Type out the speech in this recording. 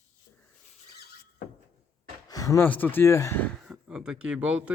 У нас тут є отакий болтик.